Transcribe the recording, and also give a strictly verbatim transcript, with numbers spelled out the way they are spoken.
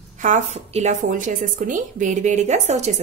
Half ఇలా fold చేసేసుకుని వేడివేడిగా సర్వ్ చేసేసుకోండి.